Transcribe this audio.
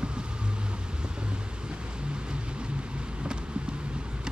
(no speech)